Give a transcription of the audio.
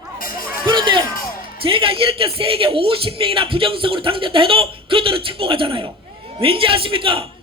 그런데 제가 이렇게 세계 50명이나 부정선거로 당됐다 해도 그들은 침묵하잖아요. 왠지 아십니까?